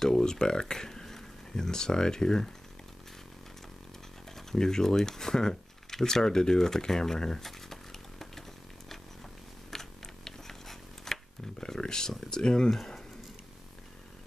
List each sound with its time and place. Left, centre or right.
0.0 s speech: centre
4.4 s a sound: centre
11.6 s speech: centre
12.6 s speech: centre